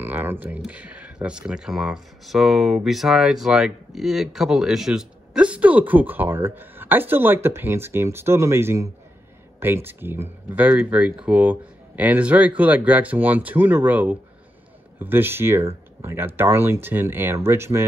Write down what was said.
I don't think that's gonna come off. So besides like a couple of issues, this is still a cool car. I still like the paint scheme. It's still an amazing paint scheme. Very, very cool. And it's very cool that Gragson won 2 in a row this year. I got Darlington and Richmond.